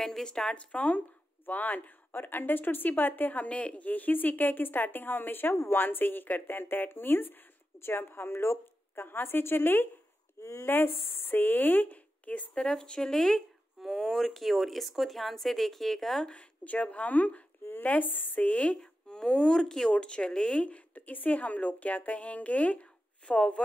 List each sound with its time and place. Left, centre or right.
0.0 s speech: centre
0.7 s a woman's voice: left
3.4 s a woman's voice: left
9.0 s a woman's voice: left
10.4 s speech: left
10.7 s a woman's voice: left
12.5 s speech: centre
13.7 s speech: centre
16.3 s speech: left
18.8 s a woman's voice: centre